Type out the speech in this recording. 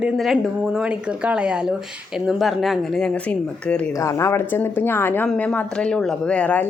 ഒന്ന് 2-3 മണിക്കൂർ കളയാലോ എന്നും പറഞ്ഞ് അങ്ങനെ ഞങ്ങൾ സിനിമ കയറിയത്. കാരണം അവിടെ ചെന്നിപ്പോൾ ഞാനും അമ്മയും മാത്രമല്ലേ ഉള്ളൂ. അപ്പോൾ വേറെ ആരും.